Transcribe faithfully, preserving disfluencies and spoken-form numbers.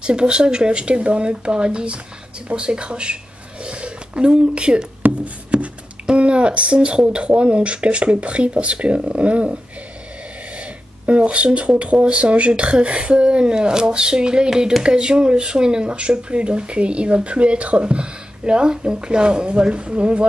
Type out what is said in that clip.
C'est pour ça que je l'ai acheté, Burnout Paradise, c'est pour ses crashs. Donc on a Saints Row trois, donc je cache le prix parce que voilà. Alors Saints Row trois, c'est un jeu très fun. Alors celui-là il est d'occasion, le son il ne marche plus, donc il va plus être là. Donc là on va, on va